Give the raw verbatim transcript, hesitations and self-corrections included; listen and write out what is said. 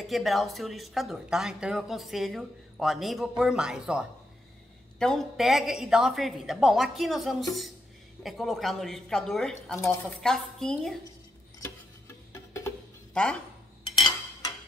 Quebrar o seu liquidificador, tá? Então eu aconselho, ó, nem vou pôr mais, ó. Então pega e dá uma fervida. Bom, aqui nós vamos é, colocar no liquidificador as nossas casquinhas, tá?